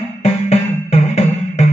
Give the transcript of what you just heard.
(no speech)